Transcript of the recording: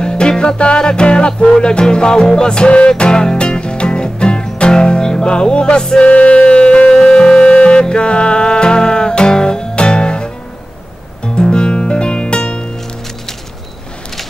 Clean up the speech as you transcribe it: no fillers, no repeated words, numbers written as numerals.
E plantar aquela folha de imbaúba seca, imbaúba seca.